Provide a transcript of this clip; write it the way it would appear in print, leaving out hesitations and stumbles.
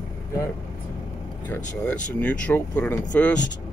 Go. Okay, so that's in neutral. Put it in first.